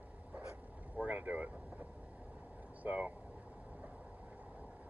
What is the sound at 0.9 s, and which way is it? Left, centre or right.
Speech, right.